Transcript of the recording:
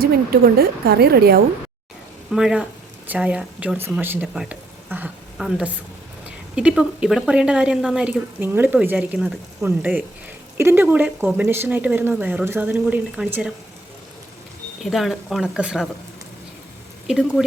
5 minute കൊണ്ട് കറി റെഡിയാവും. മഴ, ചായ, ജോൺസൺ മാഷിന്റെ പാട്ട്, ആഹാ അന്തസ്. ഇതിപ്പം ഇവിടെ പറയേണ്ട കാര്യം എന്താണെന്നായിരിക്കും നിങ്ങളിപ്പോൾ വിചാരിക്കുന്നത്. ഉണ്ട്, ഇതിന്റെ കൂടെ കോമ്പിനേഷനായിട്ട് വരുന്ന വേറൊരു സാധനം കൂടിയുണ്ട്, കാണിച്ചു തരാം. ഇതാണ് ഉണക്കസ്രാവ്. ഇതും കൂടി.